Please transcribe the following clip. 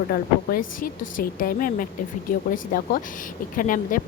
অল্প করেছি। তো সেই টাইমে আমি একটা ভিডিও করেছি। দেখো এখানে আমাদের।